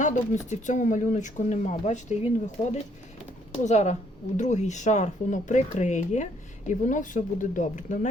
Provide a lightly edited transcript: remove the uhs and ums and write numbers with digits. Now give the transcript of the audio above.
Надобності в цьому малюночку нема. Бачите, він виходить, ну, зараз у другий шар воно прикриє, і воно все буде добре.